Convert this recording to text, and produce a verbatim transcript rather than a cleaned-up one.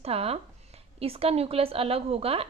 था, इसका न्यूक्लियस अलग होगा।